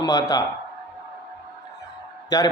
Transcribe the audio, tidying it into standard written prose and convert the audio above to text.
હતા. ત્યારે.